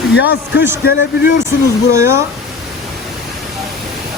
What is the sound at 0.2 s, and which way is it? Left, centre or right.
Speech, left.